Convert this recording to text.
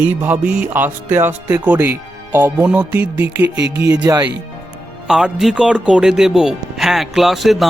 এইভাবেই আস্তে আস্তে করে অবনতির দিকে এগিয়ে যায়। আরজিকর করে দেব। হ্যাঁ, ক্লাসে।